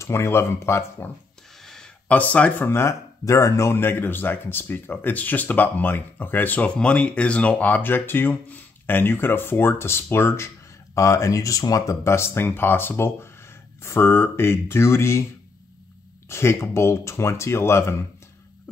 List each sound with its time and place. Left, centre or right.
0.0 s speech: left
1.6 s a sound: centre
2.0 s speech: centre
2.7 s speech: left
16.3 s speech: left